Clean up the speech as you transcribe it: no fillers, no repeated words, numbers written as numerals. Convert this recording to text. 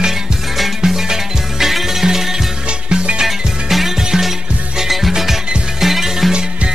(no speech)